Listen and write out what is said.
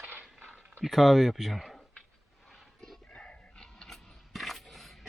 Bir kahve yapacağım.